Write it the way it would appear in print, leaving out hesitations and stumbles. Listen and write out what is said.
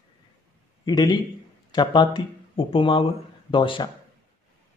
Idli, chapati, uppumavu, dosa.